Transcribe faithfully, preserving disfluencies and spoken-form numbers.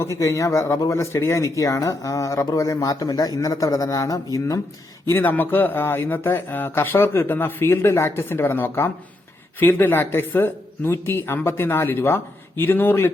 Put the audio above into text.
നോക്കിക്കഴിഞ്ഞാൽ റബ്ബർ വില സ്റ്റഡിയായി നിൽക്കുകയാണ്. ആ, റബ്ബർ വില മാറ്റമില്ല, ഇന്നലത്തെ വില തന്നെയാണ് ഇന്നും. ഇനി നമുക്ക് ആ, ഇന്നത്തെ ആ, കർഷകർക്ക് കിട്ടുന്ന ഫീൽഡ് ലാറ്റക്സിന്റെ വില നോക്കാം. ഫീൽഡ് ലാറ്റക്സ് നൂറ്റി അമ്പത്തിനാല് രൂപ, ഇരുന്നൂറ്.